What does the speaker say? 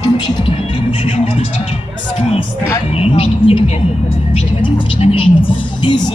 Ты вообще кто? Я бывший жених Настеньки. Сказка. Что мне какого? Что Вадим хочет на мне жениться.